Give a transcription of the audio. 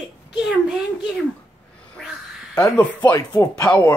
Get him, man, get him. And the fight for power.